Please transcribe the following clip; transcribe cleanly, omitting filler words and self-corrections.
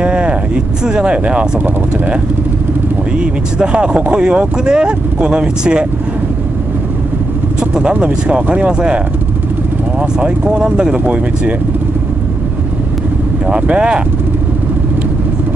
え、一通じゃないよね。あ、そうか、こっちね。もういい道だ。ここよくね、この道。ちょっと何の道か分かりません。ああ、最高なんだけど、こういう道。やべえ。